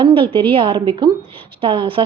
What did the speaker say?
பலன்கள் தெரிய ஆரம்பிக்கும்.